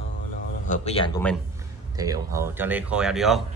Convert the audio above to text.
Nó hợp cái dàn của mình thì ủng hộ cho Lê Khôi Audio.